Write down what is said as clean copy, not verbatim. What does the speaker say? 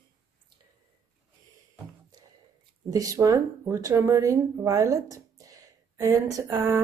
This one, ultramarine violet, and